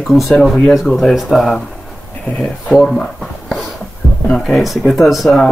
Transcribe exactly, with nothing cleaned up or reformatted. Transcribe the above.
Con cero riesgo de esta eh, forma. Ok, así que esta es uh,